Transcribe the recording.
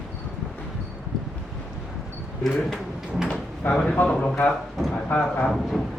หรือ การบันทึกข้อตกลงครับถ่ายภาพครับ